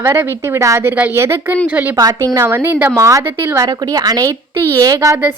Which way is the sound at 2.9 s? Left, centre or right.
Right.